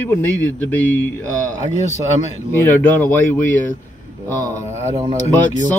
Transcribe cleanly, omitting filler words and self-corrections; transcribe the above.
People needed to be, I guess, I mean, you know, done away with. I don't know. But